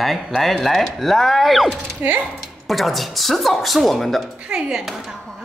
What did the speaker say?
来来来来！哎，不着急，迟早是我们的。太远了，打滑。